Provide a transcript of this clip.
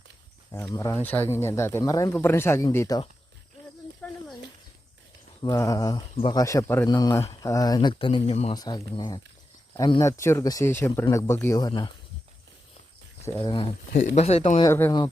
Maraming saging yan dati. Marami pa rin saging dito. Meron pa naman. Baka siya pa rin ang nagtanim yung mga saging na yan. I'm not sure kasi syempre nagbagyuhan na. Kasi, ano nga. Basta itong area.